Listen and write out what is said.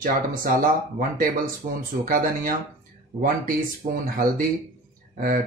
chaat masala, 1 table spoon सूखा धनिया, 1 teaspoon हल्दी,